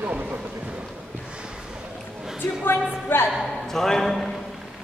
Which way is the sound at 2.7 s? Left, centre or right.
Left.